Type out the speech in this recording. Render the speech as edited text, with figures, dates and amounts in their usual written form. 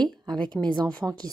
Avec mes enfants qui